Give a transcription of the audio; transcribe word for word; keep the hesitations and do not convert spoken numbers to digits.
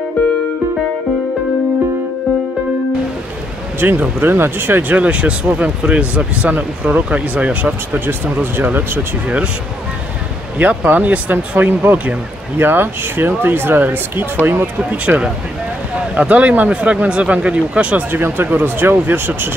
Dzień dobry. Na dzisiaj dzielę się słowem, które jest zapisane u proroka Izajasza w czterdziestym rozdziale, trzeci wiersz. Ja, Pan, jestem Twoim Bogiem, ja, Święty Izraelski, Twoim Odkupicielem. A dalej mamy fragment z Ewangelii Łukasza z dziewiątego rozdziału, wiersze trzydziesty.